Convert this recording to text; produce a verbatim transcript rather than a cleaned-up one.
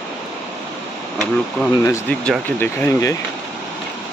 आप लोग को हम नज़दीक जाके दिखाएंगे।